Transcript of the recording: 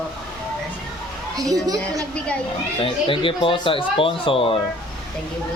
Nagbigay. Thank you po sa sponsor. Thank you.